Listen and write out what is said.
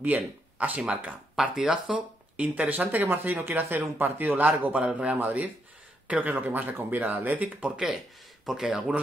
Bien, así marca. Partidazo. Interesante que Marcelino quiera hacer un partido largo para el Real Madrid. Creo que es lo que más le conviene al Athletic. ¿Por qué? Porque algunos